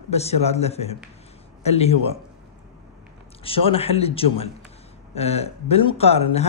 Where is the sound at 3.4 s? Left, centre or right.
Centre.